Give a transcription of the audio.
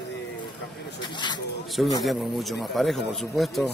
Segundo tiempo mucho más parejo, por supuesto.